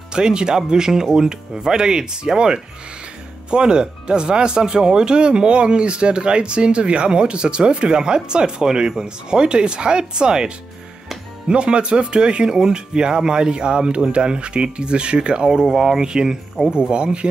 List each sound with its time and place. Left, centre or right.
0.1 s speech: right